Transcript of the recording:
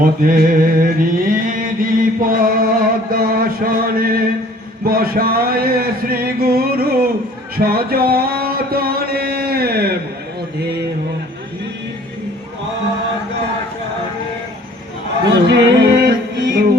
মোদের পদ্মাসনে বসায় শ্রী গুরু সযতনে। বসে।